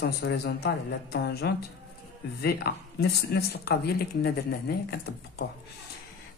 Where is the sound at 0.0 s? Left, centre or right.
Left.